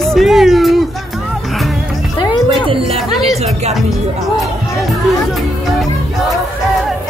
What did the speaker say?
See you. What a lovely little guppy you are.